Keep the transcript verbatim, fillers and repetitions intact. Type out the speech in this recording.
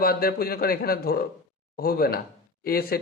বাদ দেওয়ার প্রয়োজন, কারণ এখানে হবে না। এ সেট।